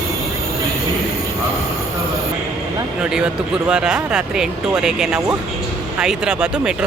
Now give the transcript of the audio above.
ನೋಡಿ, ಇವತ್ತು ಗುರುವಾರ ರಾತ್ರಿ 8:30ಗೆ ನಾವು ಹೈದ್ರಾಬಾದು ಮೆಟ್ರೋ.